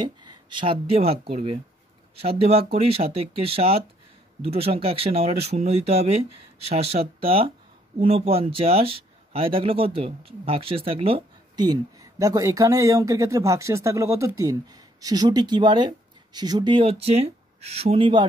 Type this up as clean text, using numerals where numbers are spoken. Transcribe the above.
7 দিয়ে ভাগ করবে। 7 দিয়ে ভাগ করি, 7 একে 7, দুটো সংখ্যা একসাথে আমরা একটা শূন্য দিতে হবে, 7 7টা 49, হাতে থাকলো কত? ভাগশেষ থাকলো 3। দেখো এখানে এই অঙ্কের ক্ষেত্রে ভাগশেষ থাকলো কত? 3। শিশুটি কী বারে? শিশুটি হচ্ছে শনিবার।